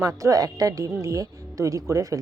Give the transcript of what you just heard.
মাত্র একটা ডিম দিয়ে তৈরি করে ফেলতে।